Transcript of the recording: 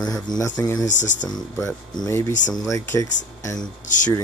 Have nothing in his system but maybe some leg kicks and shooting.